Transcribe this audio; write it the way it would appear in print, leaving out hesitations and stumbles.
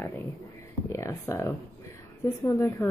Yeah, so just wanted to